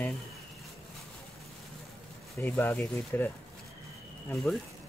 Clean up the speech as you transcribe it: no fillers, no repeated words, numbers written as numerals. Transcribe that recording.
දෙහි භාගයක විතර ඇඹුල්.